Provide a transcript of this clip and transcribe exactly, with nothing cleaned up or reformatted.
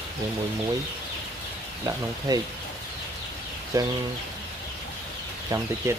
វាមួយមួយដាក់ក្នុង page អញ្ចឹងចាំតិចទៀត។